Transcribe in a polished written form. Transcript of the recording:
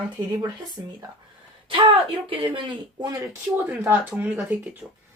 대립을 했습니다. 자, 이렇게 되면 오늘의 키워드는 다 정리가 됐겠죠.